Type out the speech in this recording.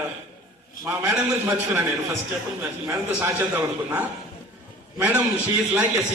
మా మేడం గురించి మర్చిపోయినా నేను. ఫస్ట్ చెప్పండి, మేడంతో స్టార్ట్ చేద్దాం అనుకున్నా. Madam, she is like a